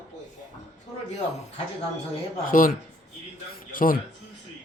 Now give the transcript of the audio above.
손을 네가 뭐 가져가면서 해봐. 손. 손.